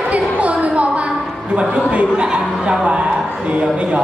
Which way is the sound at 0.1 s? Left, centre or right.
Right.